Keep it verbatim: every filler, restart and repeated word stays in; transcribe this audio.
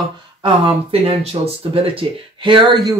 um, financial stability. Here you.